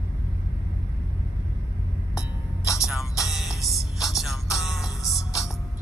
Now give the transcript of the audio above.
Champes, champes.